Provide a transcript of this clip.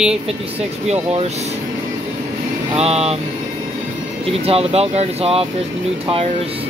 856 Wheelhorse. As you can tell, the belt guard is off. There's the new tires.